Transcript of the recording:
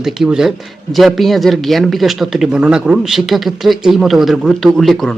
কি বোঝায়? জ্যা পিয়াজের জ্ঞান বিকাশ তত্ত্বটি বর্ণনা করুন। শিক্ষাক্ষেত্রে এই মতবাদের গুরুত্ব উল্লেখ করুন।